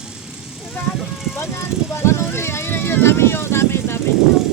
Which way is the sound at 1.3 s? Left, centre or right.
Left.